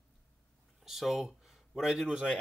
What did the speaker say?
So what I did was I